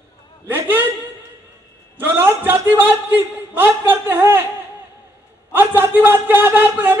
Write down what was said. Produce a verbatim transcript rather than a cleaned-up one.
लेकिन जो लोग जातिवाद की बात करते हैं और जातिवाद के आधार पर।